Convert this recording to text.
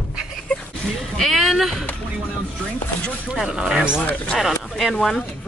And I don't know what else. I don't know. And one.